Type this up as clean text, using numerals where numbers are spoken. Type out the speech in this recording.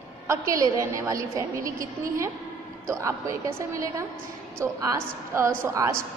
अकेले रहने वाली फैमिली कितनी है, तो आपको ये कैसे मिलेगा? So ask.